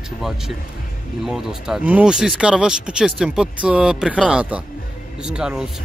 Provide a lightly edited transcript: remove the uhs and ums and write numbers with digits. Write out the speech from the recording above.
Обаче не мога да оставя. Но си изкарваш по честен път прехраната. Изкарвам си.